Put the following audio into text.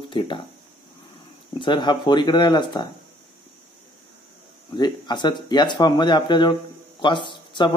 Theta. जर हा four इकडे राहिला असता, म्हणजे असंच याच फॉर्ममध्ये आपल्याजवळ कॉसचा.